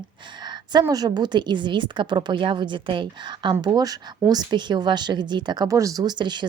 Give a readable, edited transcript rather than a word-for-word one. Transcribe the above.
Це може бути і звістка про появу дітей, або ж успіхи у ваших діток, або ж зустрічі.